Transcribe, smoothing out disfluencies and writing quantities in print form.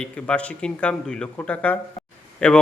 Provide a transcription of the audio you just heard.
বার্ষিক ইনকাম 2 লক্ষ টাকা এবং।